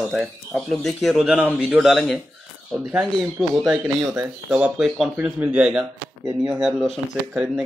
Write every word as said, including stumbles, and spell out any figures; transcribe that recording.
होता है। आप लोग देखिए, रोज़ाना हम वीडियो डालेंगे और दिखाएंगे इम्प्रूव होता है कि नहीं होता है, तब आपको एक कॉन्फिडेंस मिल जाएगा कि neo hair lotion से खरीदने।